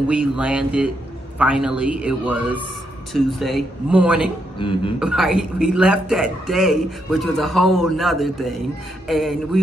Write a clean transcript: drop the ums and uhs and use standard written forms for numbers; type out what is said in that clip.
We landed finally. It was Tuesday morning, right? We left that day, which was a whole nother thing. And we